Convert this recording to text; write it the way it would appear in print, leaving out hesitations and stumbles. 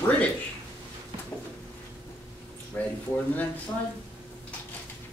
British. Ready for the next slide?